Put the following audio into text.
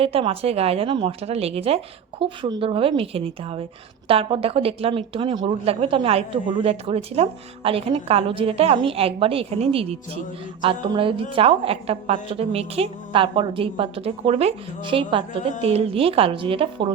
একটা মাছের গায়ে যেন মশলাটা লেগে যায়, খুব সুন্দরভাবে মেখে নিতে হবে। তারপর দেখো দেখলাম একটুখানি হলুদ লাগবে, তো আমি আরেকটু হলুদ অ্যাড করেছিলাম। আর এখানে কালো জিরেটা আমি একবারে এখানে দিয়ে দিচ্ছি। আর তোমরা যদি চাও একটা পাত্রতে মেখে তারপর যেই পাত্রতে করবে সেই পাত্রতে তেল দিয়ে কালো জিরেটা ফোড়ন।